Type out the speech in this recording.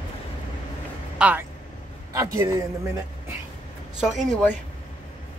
All right, I'll get it in a minute. So anyway,